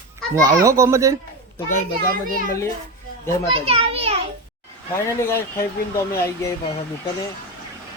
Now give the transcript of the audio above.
હું આવું હો ગામમાં જઈને. તો કઈ બજારમાં જઈને મળીએ. જય માતાજી. ફાઇનલી ગાઈસ, ખાઈ પીને તો અમે આવી ગયા પાછા દુકાને.